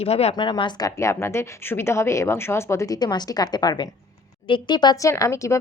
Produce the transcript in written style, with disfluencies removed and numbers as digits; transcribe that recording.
কীভাবে আপনারা মাছ কাটলে আপনাদের সুবিধা হবে এবং সহজ পদ্ধতিতে মাছটি কাটতে পারবেন। দেখতেই পাচ্ছেন আমি কীভাবে।